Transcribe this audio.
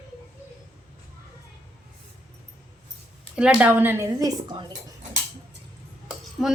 ఇలా డౌన్ అనేది తీసుకోండి.